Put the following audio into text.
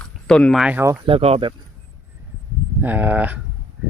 ต้นไม้เขาแล้วก็แบบ